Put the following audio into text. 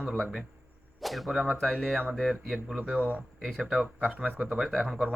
সুন্দর লাগবে। এরপরে আমরা চাইলে আমাদের ইয়েগুলোকেও এই শেপটাও কাস্টমাইজ করতে পারি, তো এখন করবো।